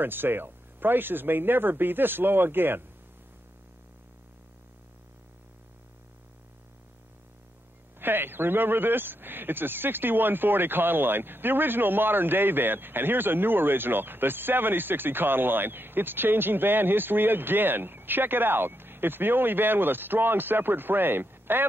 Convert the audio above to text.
Sale. Prices may never be this low again. Hey, remember this? It's a 61 Ford Econoline, the original modern-day van, and here's a new original, the 76 Econoline. It's changing van history again. Check it out. It's the only van with a strong separate frame. And